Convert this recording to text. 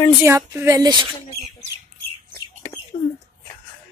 Friends यहाँ पे पहले।